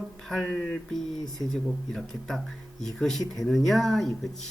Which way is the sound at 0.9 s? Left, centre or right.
Centre.